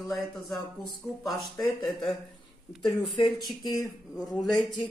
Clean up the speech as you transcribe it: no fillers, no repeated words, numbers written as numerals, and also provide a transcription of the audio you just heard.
Это закуску, паштет, это трюфельчики, рулетик.